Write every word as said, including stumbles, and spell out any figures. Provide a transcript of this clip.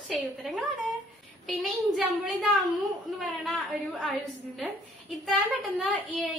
ശരി ഉത്തരങ്ങളാണ്. പിന്നെ ഇഞ്ചാമ്പുളി ദാമു എന്ന് പറയുന്ന ഒരു ആലോചിച്ചിട്ടുണ്ട്. ഇത്രയും പെട്ടെന്ന് ഈ